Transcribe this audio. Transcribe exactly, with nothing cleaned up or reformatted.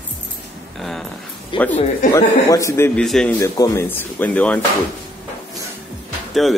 Uh, what, what, what should they be saying in the comments when they want food? Tell them.